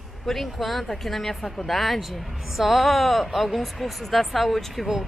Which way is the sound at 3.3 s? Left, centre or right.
Centre.